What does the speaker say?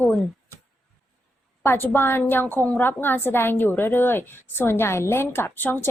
กุล ปัจจุบันยังคงรับงานแสดงอยู่เรื่อยๆ ส่วนใหญ่เล่นกับช่อง